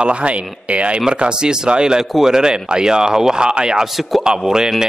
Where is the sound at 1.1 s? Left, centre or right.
Right.